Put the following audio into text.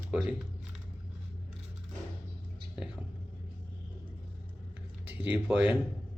করি, দেখুন 3.